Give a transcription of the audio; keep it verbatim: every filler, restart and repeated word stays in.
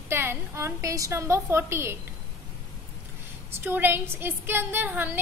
Ten on page number forty eight. Students, इसके अंदर हमने।